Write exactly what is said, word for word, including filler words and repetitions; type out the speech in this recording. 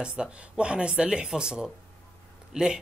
Haystaa, waxaan haystaa lix fursadood, lix.